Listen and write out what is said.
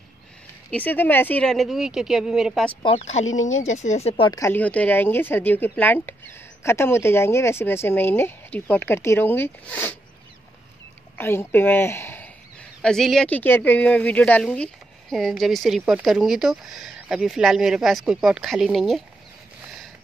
इसे तो मैं ऐसे ही रहने दूँगी क्योंकि अभी मेरे पास पॉट खाली नहीं है। जैसे जैसे पॉट खाली होते जाएंगे, सर्दियों के प्लांट ख़त्म होते जाएंगे, वैसे वैसे मैं इन्हें रिपोर्ट करती रहूँगी। और इन पे मैं अजीलिया की केयर पे भी मैं वीडियो डालूँगी जब इसे रिपोर्ट करूँगी। तो अभी फ़िलहाल मेरे पास कोई पॉट खाली नहीं है।